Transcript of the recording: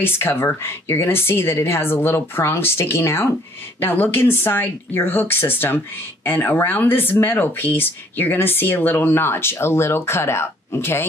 Cover, you're going to see that it has a little prong sticking out. Now look inside your hook system, and around this metal piece, you're going to see a little notch, a little cutout, okay?